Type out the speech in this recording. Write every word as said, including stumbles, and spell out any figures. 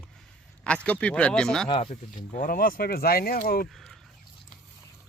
আজকে পিঁপড়ার ডিম না? হ্যাঁ, পিঁপড়ার ডিম। বড় মাছ পাইবে যাই না।